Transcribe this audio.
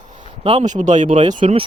Ne yapmış bu dayı burayı? Sürmüş.